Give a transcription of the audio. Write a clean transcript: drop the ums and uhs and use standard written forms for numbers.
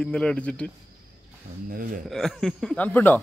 ഇന്നലെ അടിച്ചിട്ട്. തണുപ്പുണ്ടോ?